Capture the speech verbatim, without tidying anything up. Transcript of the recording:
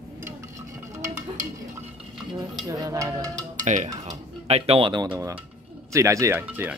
有有人来了。哎，好，哎，等我，等我，等我，自己来，自己来，自己来。